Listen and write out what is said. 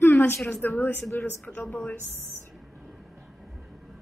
Наче роздивилися, дуже сподобалось.